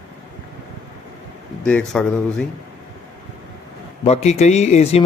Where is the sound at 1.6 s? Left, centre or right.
Centre.